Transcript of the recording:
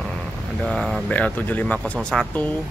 Ada BL7501.